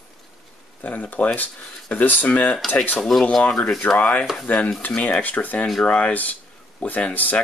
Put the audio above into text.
That into place. Now this cement takes a little longer to dry than Tamiya Extra Thin dries within seconds.